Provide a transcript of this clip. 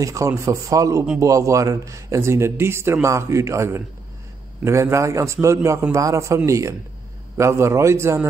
Nich kaun fa voll openboa woaren un siene diestre Macht uteewen. Un doawäajen well ekj ons Moot moaken, wada vom Nieen. Well wie reed sennen.